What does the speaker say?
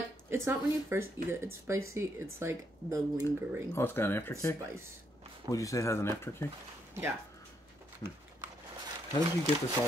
It's not when you first eat it, it's spicy. It's like the lingering. Oh, it's got an afterkick? Spice. Would you say it has an afterkick? Yeah. How did you get this all?